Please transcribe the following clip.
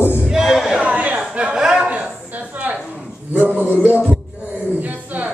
Yeah. That's right. Remember the leper came. Yes, sir.